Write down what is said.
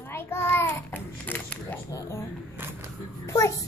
I got it. Push.